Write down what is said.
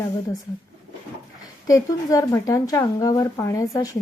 लागत असत. तेथून जर भटांच्या अंगावर पाण्याचा.